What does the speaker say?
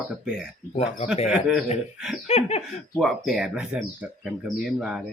ก็แปด พวกก็แปด พวกแปดว่าซั่นกันเขมรว่าเด้